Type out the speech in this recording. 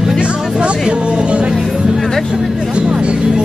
Дальше.